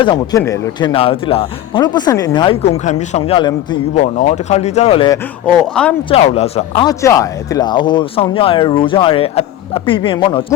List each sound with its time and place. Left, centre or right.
0.0 s speech: centre